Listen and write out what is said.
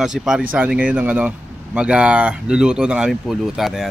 Si Paring Sunny ngayon ng ano, magluluto ng aming pulutan. Ayan.